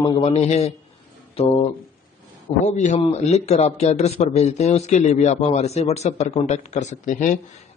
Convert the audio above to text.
मंगवाने हैं तो वो भी हम लिख कर आपके एड्रेस पर भेजते हैं। उसके लिए भी आप हमारे से व्हाट्सएप पर कांटेक्ट कर सकते हैं।